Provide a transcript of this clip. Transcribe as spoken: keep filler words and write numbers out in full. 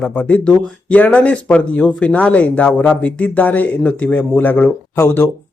ಹೊರಬಂದಿದ್ದು, ಎರಡನೇ ಸ್ಪರ್ಧಿಯು ಫಿನಾಲೆಯಿಂದ ಹೊರ ಬಿದ್ದಿದ್ದಾರೆ ಎನ್ನುತ್ತಿವೆ ಮೂಲಗಳು. ಹೌದು.